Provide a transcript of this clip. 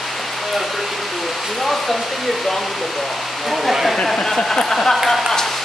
13-4. You know something is wrong with the ball. All right.